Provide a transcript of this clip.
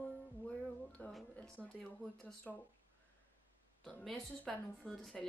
World og alt sådan noget. Det er overhovedet ikke det, der står. Men jeg synes bare, det er nogle fede detaljer.